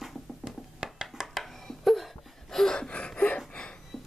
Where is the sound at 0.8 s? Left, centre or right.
Centre.